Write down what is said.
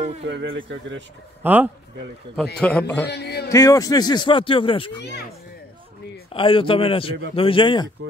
To je velika greška. A? Velika Pa to, ti još nisi shvatio grešku. Ajde, o tome neću. Doviđenja.